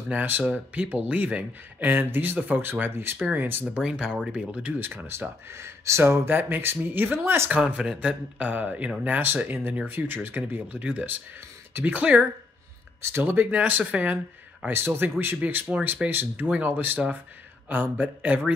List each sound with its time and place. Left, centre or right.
0.1 s speech: right
3.6 s speech: centre
4.7 s speech: right
7.5 s speech: centre
8.5 s speech: right
13.0 s speech: right; by 14.7 s centre
14.9 s speech: right
16.4 s speech: centre